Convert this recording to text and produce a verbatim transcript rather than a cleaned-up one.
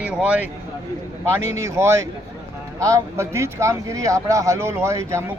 હોય, પાણીની હોય, આ બધી જ કામગીરી આપણા હાલોલ હોય, જાંબુ.